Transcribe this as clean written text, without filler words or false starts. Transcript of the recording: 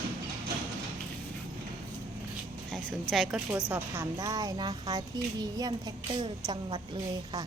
ใครสนใจก็โทรสอบถามได้นะคะ ที่วีเยี่ยมแท็กเตอร์จังหวัดเลยค่ะ